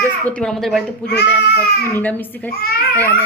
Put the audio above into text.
বৃহস্পতিবার আমাদের বাড়িতে পুজো হয়, তাই আমি সবসময় নিরামিষই খাই। তাই আমি।